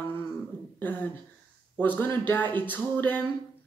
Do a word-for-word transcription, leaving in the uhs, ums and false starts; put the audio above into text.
Um, uh, was going to die, he told them.